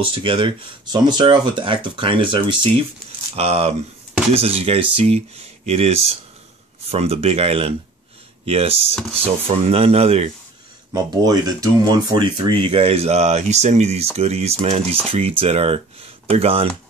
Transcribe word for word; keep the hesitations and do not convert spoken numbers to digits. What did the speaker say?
Together. So I'm gonna start off with the act of kindness I received. Um, this, as you guys see, it is from the Big Island. Yes, so from none other, my boy, the Doom one forty-three, you guys. Uh, he sent me these goodies, man, these treats that are, they're gone.